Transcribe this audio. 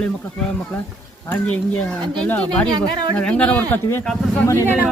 ಮಕ್ಕಳ ಮಕ್ಕಳ ಹಂಗೆ ಹಿಂಗೆ ಅಂತೆಲ್ಲ ಭಾರಿ ನಾವು ಹೆಂಗಾರ ಹೊಡ್ಕೋತೀವಿ. ನಿಮ್ಮನೆ.